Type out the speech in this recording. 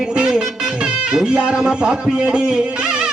ஒய்யாரமா பாப்பியடி.